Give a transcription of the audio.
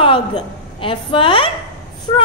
F for frog.